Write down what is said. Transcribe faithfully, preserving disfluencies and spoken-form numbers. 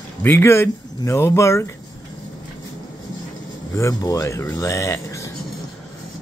Be good. No bark. Good boy. Relax.